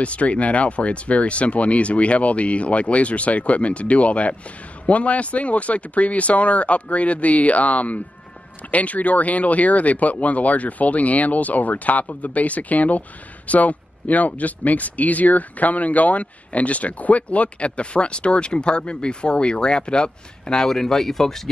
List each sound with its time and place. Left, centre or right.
0.0 s speech: left
20.5 s speech: centre